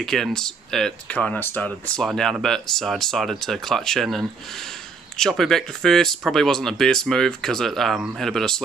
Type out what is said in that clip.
Second, it kind of started slowing down a bit, so I decided to clutch in and chop her back to first. Probably wasn't the best move because it had a bit of